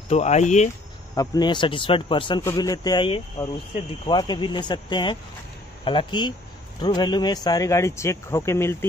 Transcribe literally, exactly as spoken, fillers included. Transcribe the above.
तो आइए अपने सेटिस्फाइड पर्सन को भी लेते आइए और उससे दिखवा के भी ले सकते हैं। हालांकि ट्रू वैल्यू में सारी गाड़ी चेक होके मिलती।